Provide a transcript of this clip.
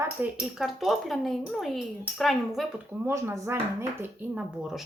І картопляний, ну і в крайньому випадку можна замінити і на борошно.